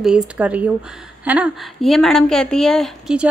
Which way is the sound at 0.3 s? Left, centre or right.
Centre.